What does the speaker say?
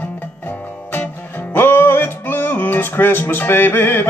Oh, it's blues Christmas, baby.